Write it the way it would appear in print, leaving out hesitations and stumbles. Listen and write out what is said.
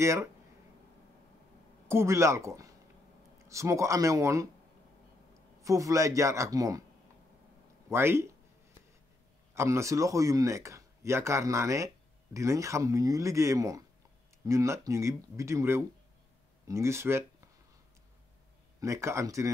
Guerre coup bi laal ko. Su ma ko amee woon, foofu lay jaar ak moom, waaye am na si loxo yum nekk. Yaakaar naa ne dinañ xam nu ñuy liggéeyee moom. Ñun nag ñu ngi bitim réew, ñu ngi Suède, nekk entraîneur.